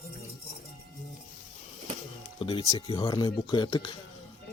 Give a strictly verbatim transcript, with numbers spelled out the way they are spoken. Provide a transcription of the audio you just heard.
Подивіться, який гарний букетик.